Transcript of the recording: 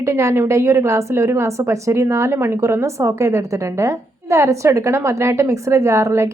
ഞാനിവിടെ ഈ ഒരു ഗ്ലാസ്സിൽ ഒരു ഗ്ലാസ് പച്ചരി 4 മണിക്കൂറൊന്ന് സോക്ക് ചെയ്തെടുത്തിട്ടുണ്ട്. ഇത് അരച്ചെടുക്കണം. അതിനായിട്ട് മിക്സിയുടെ ജാറിലേക്ക്